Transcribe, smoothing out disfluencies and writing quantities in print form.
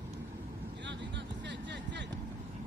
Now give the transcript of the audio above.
Не надо, не надо, сядь, сядь, сядь.